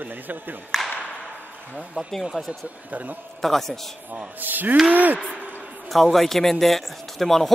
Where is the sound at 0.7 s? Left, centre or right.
Centre.